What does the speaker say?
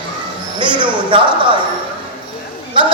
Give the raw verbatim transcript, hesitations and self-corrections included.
ನೀನು ಯಾರು ತಾಯಿ? ನನ್ನ.